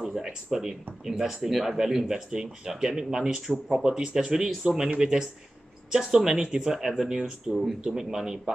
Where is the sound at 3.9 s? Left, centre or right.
Centre.